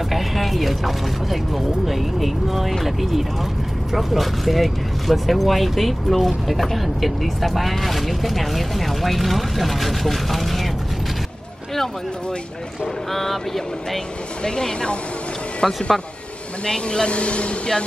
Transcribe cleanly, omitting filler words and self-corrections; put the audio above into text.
Cả hai vợ chồng mình có thể ngủ nghỉ, nghỉ ngơi là cái gì đó rất là ok. Mình sẽ quay tiếp luôn để coi cái hành trình đi Sapa là như thế nào, quay hết cho mọi người cùng coi nha. Hello mọi người, bây giờ mình đang đi cái này đâu? Phan Xipang. Mình đang lên trên.